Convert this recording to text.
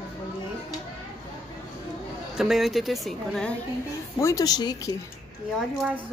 Borboleta. Também 85, né? 85. Muito chique. E olha o azul.